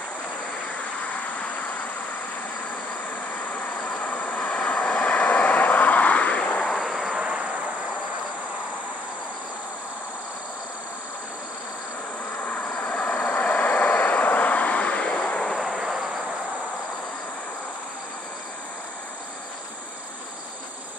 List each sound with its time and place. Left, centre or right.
1.0 s vehicle: left
3.3 s vehicle: left
6.6 s vehicle: centre
7.2 s cricket: centre
12.4 s vehicle: left
15.6 s vehicle: centre